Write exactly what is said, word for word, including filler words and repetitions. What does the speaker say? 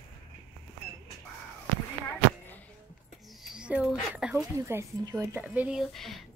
So I hope you guys enjoyed that video.